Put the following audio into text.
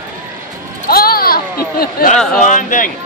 Oh! Nice landing.